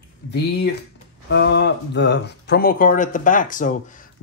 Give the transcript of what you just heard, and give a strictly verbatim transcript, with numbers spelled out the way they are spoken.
The, uh, the promo card at the back. So